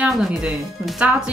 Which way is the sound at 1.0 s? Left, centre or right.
Right.